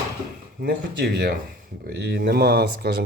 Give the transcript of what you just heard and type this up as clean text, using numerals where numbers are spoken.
Не хотів я. І нема, скажімо.